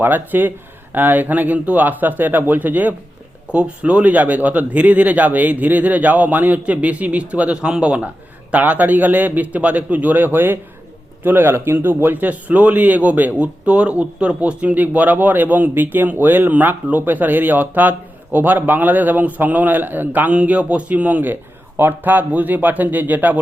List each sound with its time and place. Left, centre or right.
0.0 s speech: right